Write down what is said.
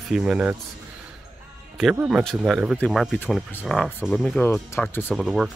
Few minutes. Gabriel mentioned that everything might be 20% off, so let me go talk to some of the workers.